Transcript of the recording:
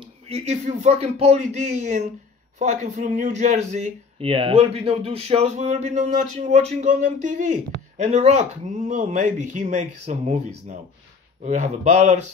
If you fucking Pauly D in fucking from New Jersey, will be no do shows, we will be no nothing watching on MTV. And The Rock, no, maybe he makes some movies now. We have a Ballers.